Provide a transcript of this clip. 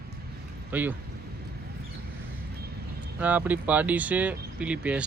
ભાઈઓ, આ આપણી પાડી છે, પેલી ભેંસ.